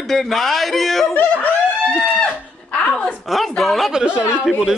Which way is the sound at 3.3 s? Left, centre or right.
Centre.